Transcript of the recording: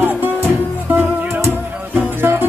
Do you know? Do you know about this? Yeah.